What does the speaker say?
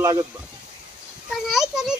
लागत बा। पढ़ाई करे।